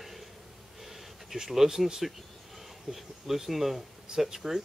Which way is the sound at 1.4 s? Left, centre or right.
Centre.